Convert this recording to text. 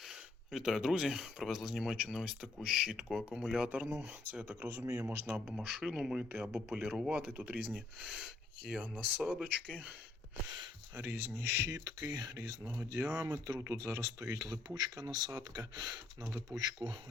Вітаю, друзі! Привезли з Німеччини ось таку щітку акумуляторну. Це, я так розумію, можна або машину мити, або полірувати. Тут різні є насадочки, різні щітки різного діаметру. Тут зараз стоїть липучка насадка. На липучку.